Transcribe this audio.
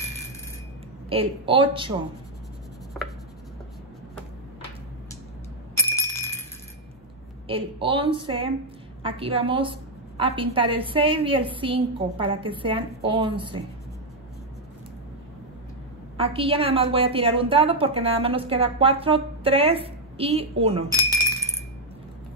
El 8. El 11. Aquí vamos a pintar el 6 y el 5 para que sean 11. Aquí ya nada más voy a tirar un dado porque nada más nos queda 4, 3 y 1.